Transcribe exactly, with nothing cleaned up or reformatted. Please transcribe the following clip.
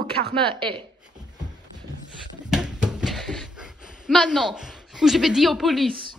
Karma est. Maintenant, ou je vais dire aux polices.